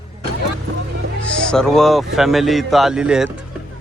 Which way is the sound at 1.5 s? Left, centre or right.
Centre.